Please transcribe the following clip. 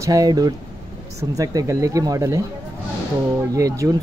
अच्छा है डूड, सुन सकते हैं, गले की मॉडल है। तो ये जून।